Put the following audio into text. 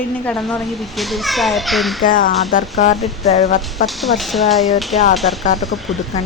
കഴിഞ്ഞ് കിടന്നുറങ്ങി പിറ്റേ ദിവസമായപ്പോൾ എനിക്ക് ആധാർ കാർഡ് 10 വർഷമായവർക്ക് ആധാർ കാർഡൊക്കെ പുതുക്കണം.